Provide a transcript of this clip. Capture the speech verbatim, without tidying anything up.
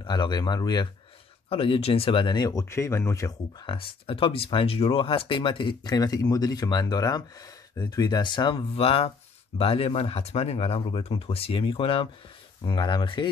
علاقه من روی حالا یه جنس بدنه okay و نوک خوب هست. تا بیست و پنج یورو هست قیمت قیمت این مدلی که من دارم توی دستم و بله، من حتما این قلم رو بهتون توصیه می‌کنم. این قلم خیلی.